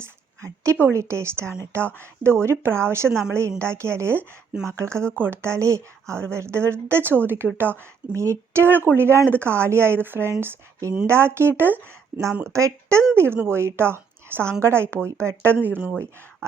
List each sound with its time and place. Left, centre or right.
0.0 s a woman's voice: right
8.1 s speech: right
12.4 s a woman's voice: right
15.4 s speech: right
16.4 s a woman's voice: right